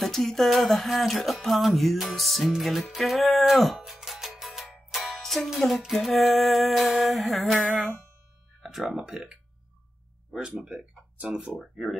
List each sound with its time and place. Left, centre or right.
0.0 s speech: centre
2.6 s music: centre
5.9 s speech: centre
8.6 s speech: centre
11.5 s speech: centre